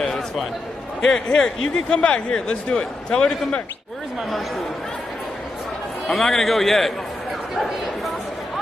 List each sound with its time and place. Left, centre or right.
0.0 s a sound: centre
1.0 s speech: centre
6.0 s a man's voice: centre